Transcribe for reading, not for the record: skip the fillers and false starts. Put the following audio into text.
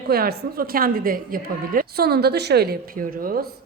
Koyarsınız, o kendi de yapabilir. Sonunda da şöyle yapıyoruz.